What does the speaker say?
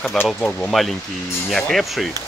Когда Росборг был маленький и неокрепший.